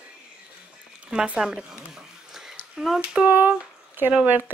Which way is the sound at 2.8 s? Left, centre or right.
Centre.